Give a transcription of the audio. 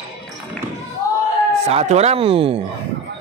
1-6.